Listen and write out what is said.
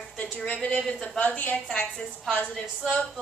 The derivative is above the x-axis, positive slope.